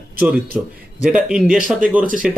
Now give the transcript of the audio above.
চরিত্র। যেটা ইন্ডিয়ার সাথে করেছে সেটা।